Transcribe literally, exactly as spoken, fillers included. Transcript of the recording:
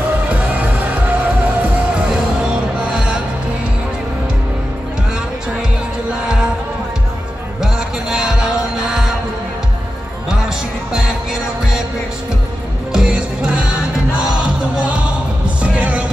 What about the teacher trying to change your life, rocking out all night with Mama shoot it back in a red brick school. Kids climbing off the wall. Sierra.